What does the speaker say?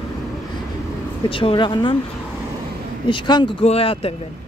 Կչորանան, ինչքան կգոյատևեն։